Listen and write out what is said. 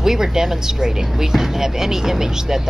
We were demonstrating. We didn't have any image that the